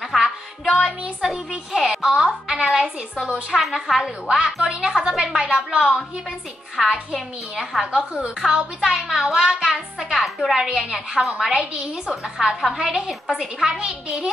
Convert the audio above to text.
นะคะ โดยมี Certificate of Analysis Solution นะคะ หรือว่าตัวนี้เนี่ยเขาจะเป็นใบรับรองที่เป็นสินค้าเคมีนะคะ ก็คือเขาวิจัยมาว่าการสกัดคิวราเรียเนี่ยทำออกมาได้ดีที่สุดนะคะทำให้ได้เห็นประสิทธิภาพที่ดีที่